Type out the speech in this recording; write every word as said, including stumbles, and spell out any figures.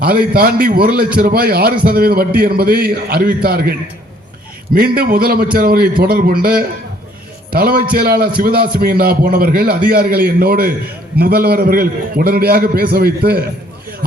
அதை தாண்டி ஒரு லட்சம் ரூபாய் ஆறு சதவீத வட்டி என்பதை அறிவித்தார்கள். மீண்டும் முதலமைச்சர் அவர்களை தொடர்பு கொண்டு தலைமைச் செயலாளர் சிவதாஸ் மீனா போனவர்கள் அதிகாரிகளை என்னோடு முதல்வர் அவர்கள் உடனடியாக பேச வைத்து.